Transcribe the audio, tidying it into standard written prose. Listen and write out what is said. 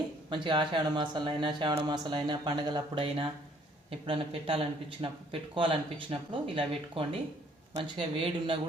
మంచిగా ఆషాఢ మాసాలైనా శ్రావణ మాసాలైనా పండగలప్పుడైనా ఎప్పుడైనా పెట్టాలనిపించినప్పుడు పెట్టుకోవాలనిపించినప్పుడు ఇలా పెట్టుకోండి. మంచిగా వేడి ఉన్నా కూడా.